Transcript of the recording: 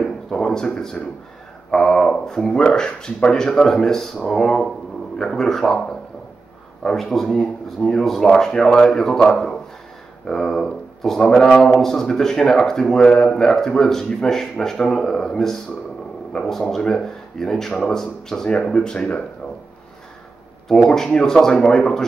Toho insekticidu. A funguje až v případě, že ten hmyz ho jakoby došlápne. Jo. Já vím, že to zní dost zvláštně, ale je to tak. Jo. To znamená, on se zbytečně neaktivuje dřív, než ten hmyz nebo samozřejmě jiný členovec přes něj jakoby přejde. Jo. To ho činí docela zajímavý, protože